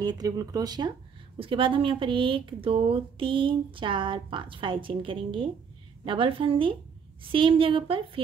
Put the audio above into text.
ये triple crochet. उसके बाद हम यहाँ पर 1 2 3 4 5 5 चेन करेंगे, डबल फंदे सेम जगह पर। फिर।